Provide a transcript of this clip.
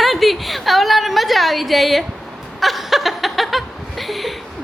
ઓલાને મજા આવી જાય.